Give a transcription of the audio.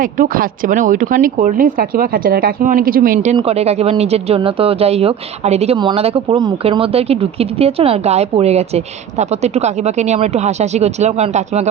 একটু খাচ্ছে, মানে ওইটুখানি কোল্ড ড্রিঙ্কস কাকিমা খাচ্ছে না। আর কাকিমা অনেক কিছু মেনটেন করে কাকিমার নিজের জন্য, তো যাই হোক। আর এদিকে মনা দেখো পুরো মুখের মধ্যে আর কি ঢুকিয়ে দিতে যাচ্ছে না, আর গায়ে পড়ে গেছে। তারপর তো একটু কাকিমাকে নিয়ে আমরা একটু হাসাহাসি করছিলাম, কারণ কাকিমাকে।